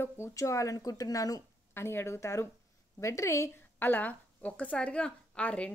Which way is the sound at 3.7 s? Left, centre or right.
Left.